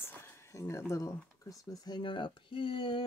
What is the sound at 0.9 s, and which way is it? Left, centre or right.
Speech, left.